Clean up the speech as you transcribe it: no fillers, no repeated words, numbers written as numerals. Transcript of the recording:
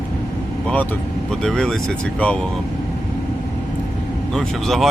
Багато подивилися цікавого. Ну, в общем, загально.